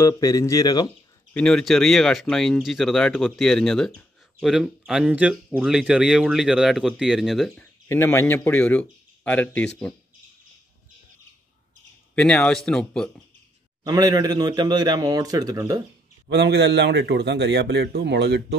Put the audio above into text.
പെരിഞ്ജീരകം, പിന്നെ ഒരു ചെറിയ കഷ്ണം ഇഞ്ചി ചെറുതായിട്ട് കൊത്തി അരിഞ്ഞത്, ഒരു 5 ഉള്ളി ചെറിയ ഉള്ളി ചെറുതായിട്ട് കൊത്തി അരിഞ്ഞത്, പിന്നെ മഞ്ഞൾപ്പൊടി ഒരു അര ടീസ്പൂൺ, പിന്നെ ആവശ്യത്തിന് ഉപ്പ്. നമ്മളിതിന് വേണ്ടി ഒരു 150 ഗ്രാം ഓട്സ് എടുത്തിട്ടുണ്ട്. അപ്പോൾ നമുക്കിതെല്ലാം കൂടി ഇട്ട് കൊടുക്കാം. കരിയാപ്പില ഇട്ടു, മുളകിട്ടു,